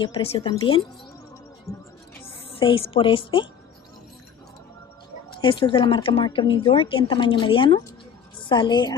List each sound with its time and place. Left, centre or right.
0.0 s a woman's voice: left
5.4 s a woman's voice: centre